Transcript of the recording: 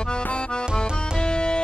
(no speech)